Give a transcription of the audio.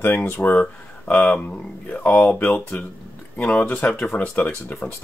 Things were all built to, you know, just have different aesthetics and different stuff.